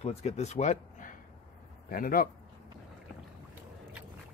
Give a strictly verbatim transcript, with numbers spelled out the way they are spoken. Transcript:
Let's get this wet. Pan it up.